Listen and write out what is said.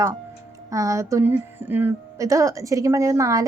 ഇത് ശരിക്കും പറഞ്ഞാൽ 4